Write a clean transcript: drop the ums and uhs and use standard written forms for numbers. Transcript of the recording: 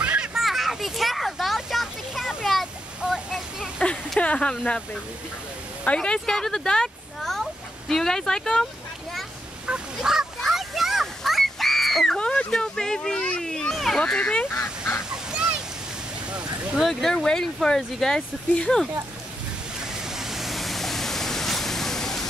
Be careful, don't drop the camera. I'm not, baby. Are you guys scared of the ducks? No. Do you guys like them? Yeah. Oh, no, baby. What, baby? Look, they're waiting for us, you guys, to feed them. Yeah.